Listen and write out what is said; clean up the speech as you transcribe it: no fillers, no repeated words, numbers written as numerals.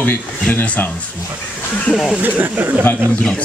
Człowiek renesansu. Wadim Grodzki.